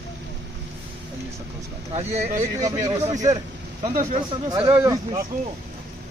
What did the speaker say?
आइए संतोष। आइए, एक sir. Santosh, Santosh. आ जाओ, आ जाओ।